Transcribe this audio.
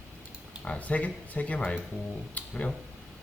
아, 3개? 3개 말고 그래요.